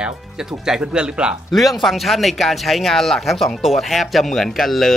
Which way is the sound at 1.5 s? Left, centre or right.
Centre.